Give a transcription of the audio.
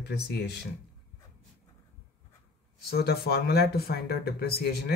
Depreciation. So the formula to find out depreciation